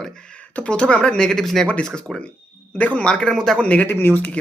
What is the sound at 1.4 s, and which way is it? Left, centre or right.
Speech, centre.